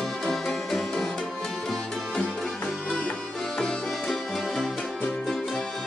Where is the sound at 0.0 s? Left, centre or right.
Centre.